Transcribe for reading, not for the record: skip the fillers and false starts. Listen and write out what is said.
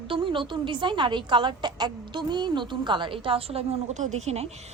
একদমই নতুন ডিজাইন, আর এই কালারটা একদমই নতুন কালার। এটা আসলে আমি অন্য কোথাও দেখি নাই।